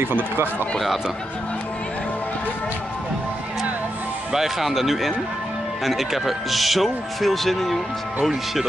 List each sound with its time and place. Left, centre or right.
0.0 s speech: right
4.3 s speech: centre